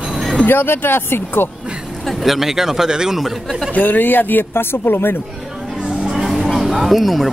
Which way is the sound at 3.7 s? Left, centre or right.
Left.